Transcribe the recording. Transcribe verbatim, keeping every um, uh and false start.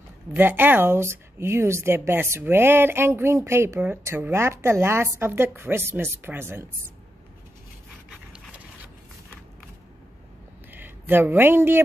The elves used their best red and green paper to wrap the last of the Christmas presents. The reindeer